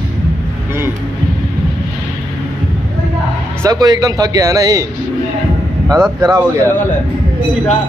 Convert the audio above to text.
सबको एकदम थक गया है ना, ही हालत खराब हो गया। सीधा।